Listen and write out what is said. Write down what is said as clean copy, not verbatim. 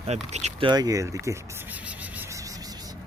Ha, bir küçük daha geldi. Gel. Pis, pis, pis, pis, pis, pis, pis.